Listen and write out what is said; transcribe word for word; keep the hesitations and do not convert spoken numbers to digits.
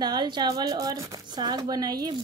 दाल चावल और साग बनाइए।